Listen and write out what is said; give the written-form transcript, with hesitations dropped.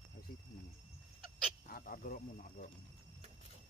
ឲ្យស៊ីហ្នឹងអត់ក្របមុនអត់ក្របមុន។